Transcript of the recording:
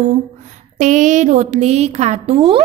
તે રોટલી ખાતું.